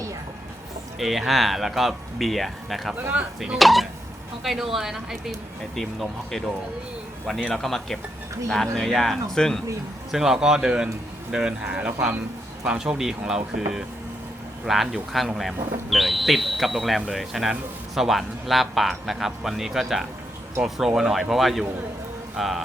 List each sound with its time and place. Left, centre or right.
0.9 s speech: centre
3.1 s speech: centre
3.6 s speech: centre
7.5 s speech: centre
10.1 s speech: centre